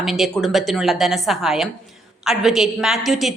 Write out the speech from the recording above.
കുടുംബത്തിനുള്ള ധനസഹായം advocate Mathew T.